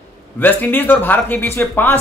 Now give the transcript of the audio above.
West Indies और भारत के बीच में 5